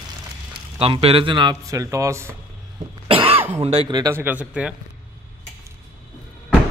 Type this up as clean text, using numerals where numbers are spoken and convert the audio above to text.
Comparison आप Seltos Hyundai Creta से कर सकते हैं।